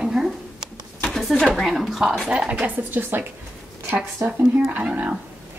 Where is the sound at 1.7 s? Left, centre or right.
Centre.